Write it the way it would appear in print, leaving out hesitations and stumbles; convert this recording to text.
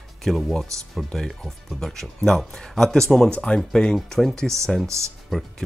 kilowatts per day of production. Now, at this moment, I'm paying 20 cents per